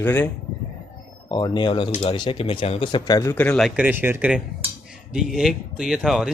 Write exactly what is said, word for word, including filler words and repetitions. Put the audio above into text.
रहे। और नए वालों से गुजारिश है कि मेरे चैनल को सब्सक्राइब ज़रूर करें, लाइक करें, शेयर करें। जी एक तो ये था ऑरेंज।